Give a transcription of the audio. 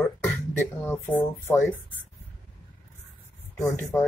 4 5 25.